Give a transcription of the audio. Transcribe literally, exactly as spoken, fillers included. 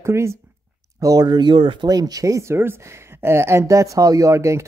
Valkyries or your flame chasers, uh, and that's how you are going to.